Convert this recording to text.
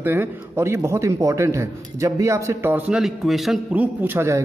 हैं और ये बहुत इंपॉर्टेंट है। जब भी आपसे torsional equation proof पूछा जाएगा।